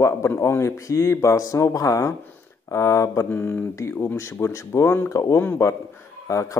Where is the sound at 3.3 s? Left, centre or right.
Left.